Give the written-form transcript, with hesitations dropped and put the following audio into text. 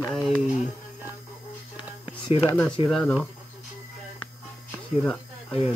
Ay sira na, sira, no? Sira. Ayan.